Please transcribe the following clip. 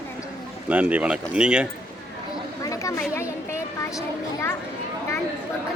நன்றி, வணக்கம். நீங்கள்? வணக்கம் ஐயா, என் பெயர் பா ஷர்மிளா. நான்.